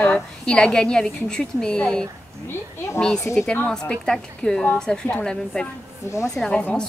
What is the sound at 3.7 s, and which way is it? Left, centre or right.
A woman's voice, centre.